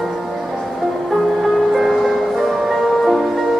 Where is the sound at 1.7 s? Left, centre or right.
Centre.